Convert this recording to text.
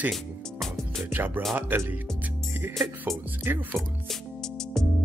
Of the Jabra Elite headphones, earphones.